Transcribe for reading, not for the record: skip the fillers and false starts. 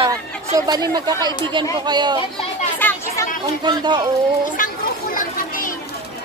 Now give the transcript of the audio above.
So, bali magkakaibigan po kayo. Isang Ang ganda, oh. Isang grupo lang kami.